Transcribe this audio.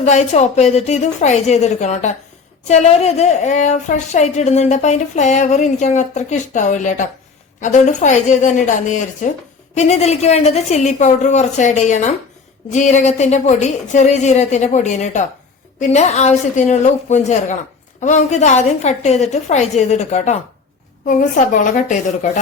ചെറുതായി ചോപ്പ് ചെയ്തിട്ട് ഇത് ഫ്രൈ ചെയ്തെടുക്കണം കേട്ടോ. ചിലവരിത് ഫ്രഷ് ആയിട്ട് ഇടുന്നുണ്ട്. അപ്പൊ അതിന്റെ ഫ്ലേവർ എനിക്ക് അങ്ങ് അത്രയ്ക്ക് ഇഷ്ടാവില്ല കേട്ടോ. അതുകൊണ്ട് ഫ്രൈ ചെയ്ത് തന്നെ ഇടാന്ന് വിചാരിച്ചു. പിന്നെ ഇതിലേക്ക് വേണ്ടത് ചില്ലി പൗഡർ കുറച്ച് ആഡ് ചെയ്യണം, ജീരകത്തിന്റെ പൊടി, ചെറിയ ജീരകത്തിന്റെ പൊടിയാണ് കേട്ടോ. പിന്നെ ആവശ്യത്തിനുള്ള ഉപ്പും ചേർക്കണം. അപ്പൊ നമുക്കിത് ആദ്യം കട്ട് ചെയ്തിട്ട് ഫ്രൈ ചെയ്തെടുക്കാം കേട്ടോ. നമുക്ക് സബോള കട്ട് ചെയ്തെടുക്കാം കേട്ടോ.